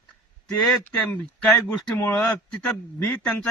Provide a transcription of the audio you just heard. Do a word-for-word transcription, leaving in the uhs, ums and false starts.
ते त्या काही गोष्टीमुळं तिथं मी त्यांचा.